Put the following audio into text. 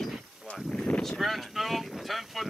Scratch built, 10-foot.